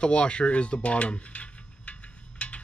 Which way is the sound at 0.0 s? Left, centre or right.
Left.